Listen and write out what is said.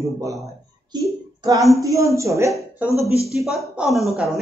বলা হয়। কি? ক্রান্তীয় অঞ্চলে সাধারণত বৃষ্টিপাত বা অন্যান্য কারণে।